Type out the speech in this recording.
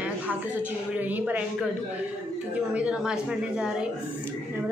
खा के सोची वीडियो यहीं पर एंड कर दूँ क्योंकि मम्मी तो नमाज़ पढ़ने जा रही।